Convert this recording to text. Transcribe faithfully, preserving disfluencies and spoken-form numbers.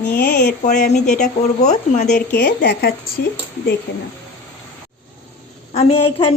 নিয়ে এরপরে আমি যেটা করব তোমাদেরকে দেখাচ্ছি, দেখে নাও। আমি এখানে।